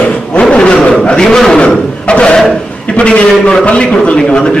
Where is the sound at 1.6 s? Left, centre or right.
Left.